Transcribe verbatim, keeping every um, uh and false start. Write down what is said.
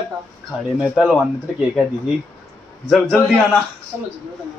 खाड़े में पहलवान ने तो क्या कह दी थी, जब जल्दी आना। समझ गयो।